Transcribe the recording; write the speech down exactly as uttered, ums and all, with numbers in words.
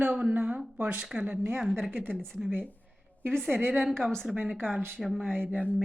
ఉన్న పోషకాలన్నీ అందరికీ తెలిసినవే. ఇవి శరీరానికి అవసరమైన కాల్షియం, ఐరన్.